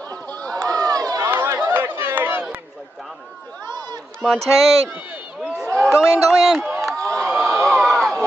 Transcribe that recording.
All right, Dickie. Come on, Tate. Go in, go in.